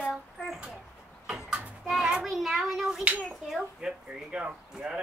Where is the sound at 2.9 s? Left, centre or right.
Right.